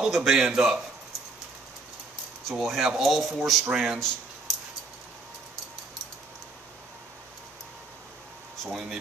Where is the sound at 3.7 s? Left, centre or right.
Centre.